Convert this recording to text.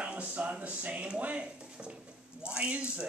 The sun the same way. Why is that?